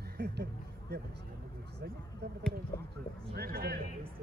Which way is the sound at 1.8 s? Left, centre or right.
Right.